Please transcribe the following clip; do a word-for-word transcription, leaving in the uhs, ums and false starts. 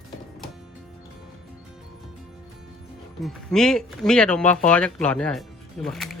มีมียาดมบ่พอจักหลอดเนี่ยอยู่บ่